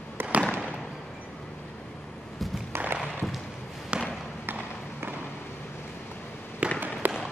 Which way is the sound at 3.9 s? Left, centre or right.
Right.